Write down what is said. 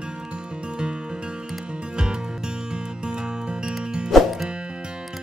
(no speech)